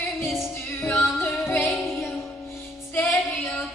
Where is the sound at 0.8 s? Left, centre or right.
Left.